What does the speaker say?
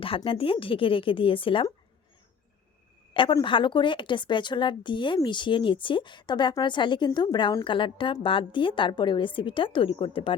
ঢাকনা দিয়ে ঢেকে রেখে দিয়েছিলাম। এখন ভালো করে একটা স্প্যাচুলার দিয়ে মিশিয়ে নিচ্ছি। তবে আপনারা চাইলে কিন্তু ব্রাউন কালারটা বাদ দিয়ে তারপরে রেসিপিটা তৈরি করতে পারেন।